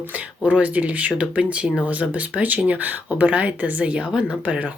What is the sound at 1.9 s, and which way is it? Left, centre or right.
Speech, right.